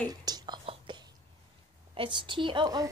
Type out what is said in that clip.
T-O-O-K. It's T-O-O.